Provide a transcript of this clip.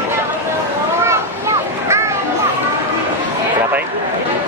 Berapa ini?